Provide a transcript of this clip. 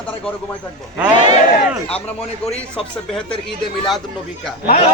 তারা ঘরে ঘুমাই থাকবো। আমরা মনে করি সবচেয়ে বেহতর ঈদে মিলাদ নবী কা।